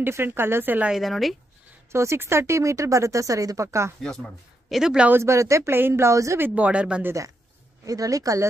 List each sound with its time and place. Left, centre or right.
0.0 s speech: right
0.9 s speech: centre
1.9 s speech: right
4.0 s speech: centre
4.6 s speech: centre
5.1 s speech: right
6.3 s speech: right
7.8 s speech: right